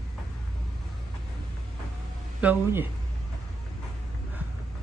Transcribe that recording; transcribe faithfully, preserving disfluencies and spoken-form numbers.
Đâu nhỉ?